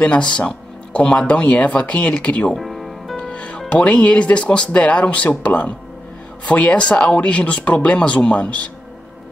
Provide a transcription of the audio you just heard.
Condenação, como Adão e Eva, quem ele criou. Porém, eles desconsideraram seu plano. Foi essa a origem dos problemas humanos.